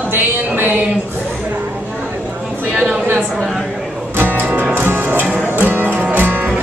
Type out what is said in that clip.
Day in May. Hopefully I don't mess it up.